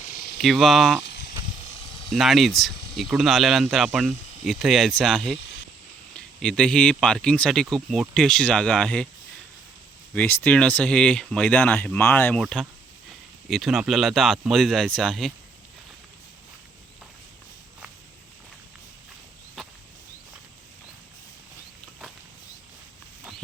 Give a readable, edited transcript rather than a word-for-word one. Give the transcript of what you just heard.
किंवा नाणीज इकडून आल्यानंतर आपण इथं यायचं आहे. इथेही पार्किंगसाठी खूप मोठी अशी जागा आहे. विस्तीर्ण असं हे मैदान आहे, माळ आहे मोठा. इथून आपल्याला आता आतमध्ये जायचं आहे.